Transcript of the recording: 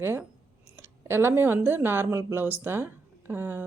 எல்லாமே வந்து normal blouse தான்.